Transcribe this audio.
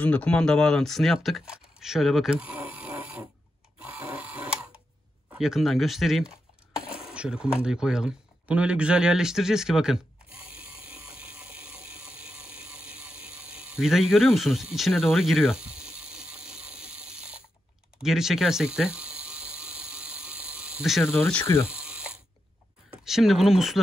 Da kumanda bağlantısını yaptık. Şöyle bakın. Yakından göstereyim. Şöyle kumandayı koyalım. Bunu öyle güzel yerleştireceğiz ki bakın. Vidayı görüyor musunuz? İçine doğru giriyor. Geri çekersek de dışarı doğru çıkıyor. Şimdi bunu musluğa